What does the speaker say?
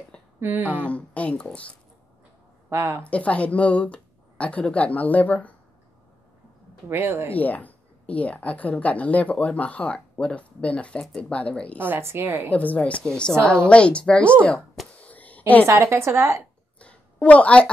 angles. Wow. If I had moved, I could have gotten my liver. Really? Yeah. Yeah. I could have gotten the liver or my heart would have been affected by the rays. Oh, that's scary. It was very scary. So I laid very still. Any side effects of that? Well, I